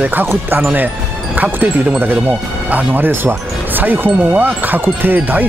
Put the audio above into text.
確定って言うてもだけども、あれですわ、再訪問は確定大。